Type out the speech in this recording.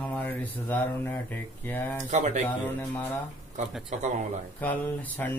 हमारे रिश्तेदारों ने अटैक किया है। कब अटैक किया? ने मारा। कब का मामला है? कल संडे।